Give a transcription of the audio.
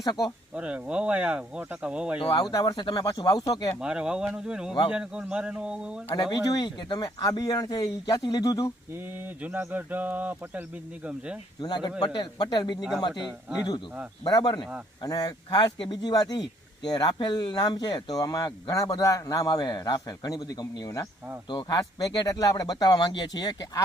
શકો? અરે વવાય, આ 100% વવાય. તો આવતા વર્ષે તમે પાછું વાવશો કે? મારે વાવવાનું જોઈએ ને, હું બીજાને કહું ને મારે ન વાવવું હોય. અને બીજું ઈ કે તમે આ બિયારણ છે એ ક્યાંથી લીધું હતું? એ જુનાગઢ પટેલ બીજ નિગમ છે. જુનાગઢ પટેલ બીજ નિગમમાંથી લીધું હતું, બરાબર ને? હા. અને ખાસ કે બીજી વાત ઈ કે રાફેલ નામ છે તો આમાં ઘણા બધા નામ આવે રાફેલ ઘણી બધી કંપનીઓના. તો ખાસ પેકેટ એટલે આપણે બતાવવા માંગીએ છીએ કે આ.